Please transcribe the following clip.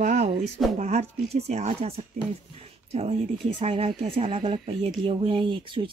वाह, इसमें बाहर पीछे से आ जा सकते हैं। तो ये देखिए सारा कैसे अलग अलग पहिए दिए हुए हैं। ये एक स्विच।